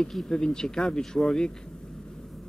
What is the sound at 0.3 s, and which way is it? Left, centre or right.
Speech, centre.